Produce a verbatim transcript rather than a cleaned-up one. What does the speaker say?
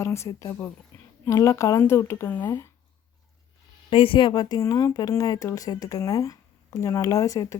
சேர்த்தா போதும். நல்லா கலந்து விட்டுக்கோங்க. கடைசியாக பார்த்திங்கன்னா பெருங்காயத்தூள் சேர்த்துக்கோங்க. கொஞ்சம் நல்லாவே சேர்த்து.